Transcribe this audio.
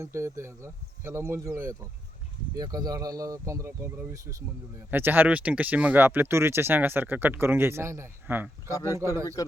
येते ह्याला मंजुळ्या येतात. एका झाडाला 15-15, 20-20 मंजुळ्या येतात. ह्याची हार्वेस्टिंग कशी मग? आपल्या तुरीच्या शेंगासारखं कट करून घ्यायचं? नाही. कापून काढायचं.